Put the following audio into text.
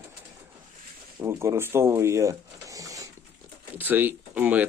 Використовую я цей метод.